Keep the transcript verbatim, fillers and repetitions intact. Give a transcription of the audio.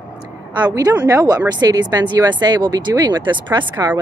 Uh, we don't know what Mercedes-Benz U S A will be doing with this press car.